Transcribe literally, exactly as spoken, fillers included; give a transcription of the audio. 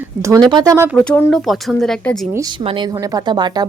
ধনেপাতা আমার প্রচণ্ড পছন্দের একটা জিনিস, মানে ধনেপাতা বাটা।